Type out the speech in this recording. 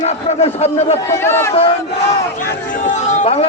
আপনাদের সামনে বক্তব্য রাখবেন।